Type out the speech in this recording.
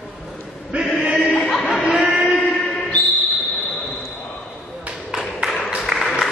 Mittig! Mittig!